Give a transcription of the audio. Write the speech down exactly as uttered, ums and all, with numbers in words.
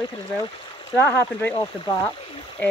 As well. So that happened right off the bat.